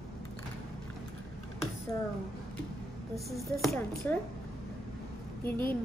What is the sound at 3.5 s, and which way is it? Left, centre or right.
Speech, centre.